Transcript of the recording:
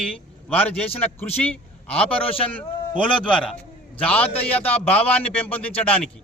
వారు చేసిన కృషి ఆపరేషన్ పోలో ద్వారా జాతీయత భావాన్ని పెంపొందించడానికి.